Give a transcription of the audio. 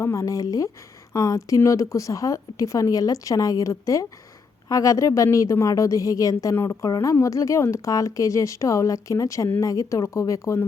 ಮನೆಯಲ್ಲಿ ತಿನ್ನೋದಕ್ಕೂ ಸಹ ಟಿಫನ್ಗೆಲ್ಲ ಚೆನ್ನಾಗಿರುತ್ತೆ. ಹಾಗಾದರೆ ಬನ್ನಿ, ಇದು ಮಾಡೋದು ಹೇಗೆ ಅಂತ ನೋಡ್ಕೊಳ್ಳೋಣ. ಮೊದಲಿಗೆ ಒಂದು 1/4 kg ಅವಲಕ್ಕಿನ ಚೆನ್ನಾಗಿ ತೊಳ್ಕೊಬೇಕು. ಒಂದು